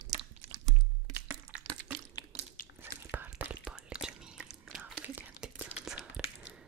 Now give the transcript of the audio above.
Se mi parte il pollice mi innaffio di antizanzare.